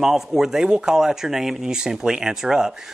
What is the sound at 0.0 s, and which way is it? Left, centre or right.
Speech, centre.